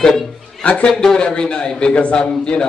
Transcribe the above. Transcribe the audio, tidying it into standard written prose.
I couldn't do it every night because I'm, you know.